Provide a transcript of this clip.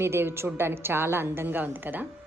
దేవి చూడ్డానికి చాలా అందంగా ఉంది కదా.